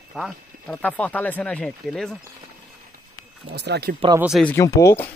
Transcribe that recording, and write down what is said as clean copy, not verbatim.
Tá? Pra tá fortalecendo a gente, beleza? Vou mostrar aqui pra vocês aqui um pouco.